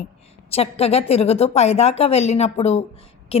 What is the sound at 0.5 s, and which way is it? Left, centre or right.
A woman's voice, left.